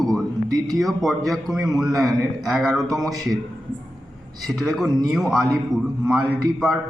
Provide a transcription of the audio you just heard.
ভূগোল দ্বিতীয় পর্যায়ক্রমিক মূল্যায়নের 11তম সেট, সেটা দেখো নিউ আলিপুর মাল্টিপারপাস।